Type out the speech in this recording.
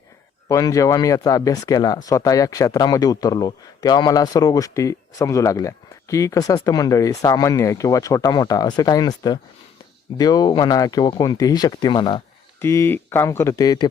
पण जेव्हा मी याचा अभ्यास केला, स्वतः या क्षेत्रामध्ये उतरलो, तेव्हा मला सर्व गोष्टी समजू लागल्या की कसं असतं मंडळी, सामान्य किंवा छोटा मोठा असं काही नसतं. देव म्हणा किंवा कोणतीही शक्ती म्हणा, ती काम करते ते.